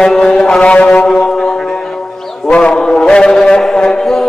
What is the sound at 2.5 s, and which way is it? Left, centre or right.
Mantra, left.